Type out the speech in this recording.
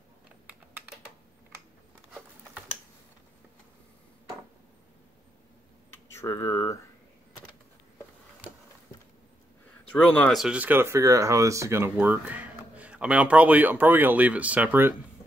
Trigger. It's real nice. I just got to figure out how this is going to work. I mean, I'm probably going to leave it separate.